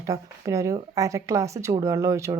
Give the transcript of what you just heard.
കേട്ടോ. പിന്നെ ഒരു അര ഗ്ലാസ് ചൂടുവെള്ളം ഒഴിച്ചു കൊടുക്കും.